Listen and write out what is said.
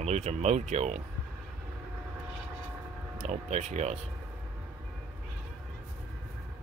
Lose her mojo. Oh, there she goes.